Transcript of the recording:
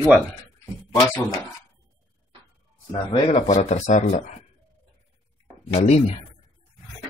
Igual, paso la regla para trazar la línea.